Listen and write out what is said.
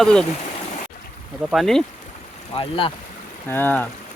जातो. आता पाणी वाढला. हा.